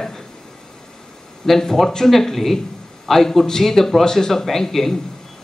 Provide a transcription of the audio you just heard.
Then fortunately, I could see the process of banking.